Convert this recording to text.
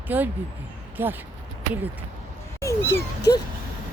Gel bebeğim gel. Gel hadi. Gel gel.